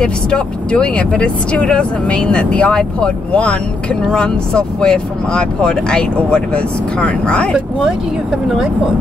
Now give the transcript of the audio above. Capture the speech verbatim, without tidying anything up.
They've stopped doing it, but it still doesn't mean that the iPod one can run software from iPod eight or whatever's current, right? But why do you have an iPod?